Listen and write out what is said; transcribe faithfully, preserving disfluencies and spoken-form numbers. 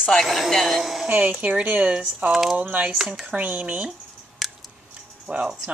Like when I'm done. Okay, here it is, all nice and creamy. Well, it's not.